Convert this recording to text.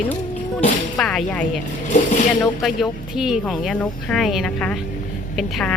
นู่นถึงป่าใหญ่อะ ย่านกก็ยกที่ของย่านกให้นะคะ เป็นทาง